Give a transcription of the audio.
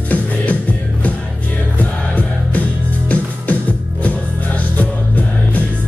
Времена не торопить, поздно что-то.